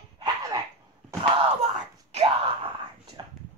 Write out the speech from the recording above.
Have it! Oh my God!